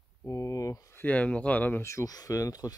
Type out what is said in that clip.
وفيها المغارة بنشوف ندخل.